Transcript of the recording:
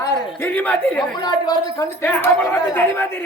தெரியுமா தெரியாது? பொம்னாட்டி வரது கண்ணு அவளை வந்து தெரியுமா?